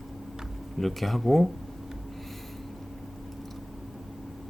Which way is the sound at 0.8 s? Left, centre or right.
Centre.